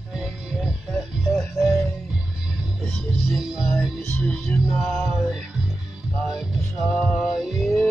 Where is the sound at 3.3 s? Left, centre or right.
Centre.